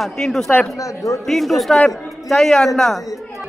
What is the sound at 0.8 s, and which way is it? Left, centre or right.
Speech, left.